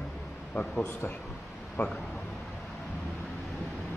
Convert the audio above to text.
Bak dostlar. Bak.